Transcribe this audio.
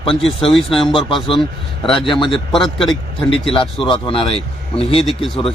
25-26 नोव्हेंबरपासून राज्यामध्ये परत कडक थंडीची लाट सुरुवात होणार आहे, म्हणून हे देखील.